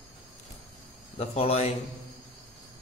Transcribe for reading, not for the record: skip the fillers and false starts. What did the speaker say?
The following.